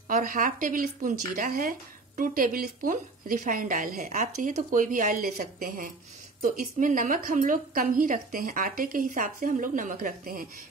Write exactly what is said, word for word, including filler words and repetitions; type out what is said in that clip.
और half table spoon जीरा है, to table spoon refined oil है। आप चाहिए तो कोई भी ऑयल ले सकते हैं। तो इसमें नमक हम लोग कम ही रखते हैं, आटे के हिसाब से हम लोग नमक रखते हैं।